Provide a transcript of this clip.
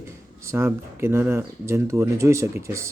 સાપ કે નાના જંતુઓને જોઈ શકે છે.